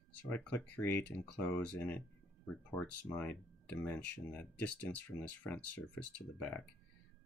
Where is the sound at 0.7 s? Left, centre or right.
Left.